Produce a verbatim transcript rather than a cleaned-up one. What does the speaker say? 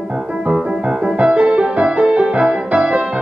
(no speech)